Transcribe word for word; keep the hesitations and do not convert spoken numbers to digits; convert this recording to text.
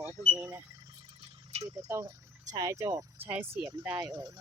พวกนี้นะ คือจะต้องใช้จอบใช้เสียมได้ออก